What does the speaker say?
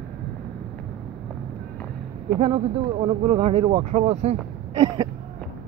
এখানেও কিন্তু অনেকগুলো গাড়ির ওয়ার্কশপ আছে।